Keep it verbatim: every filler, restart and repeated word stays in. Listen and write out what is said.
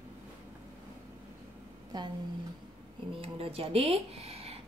Dan ini yang udah jadi.